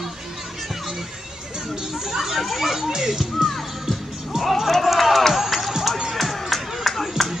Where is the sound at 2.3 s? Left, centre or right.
Centre.